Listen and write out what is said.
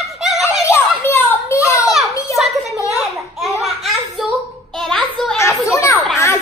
É meu. Só que da Milena era azul. Era azul. Era azul não.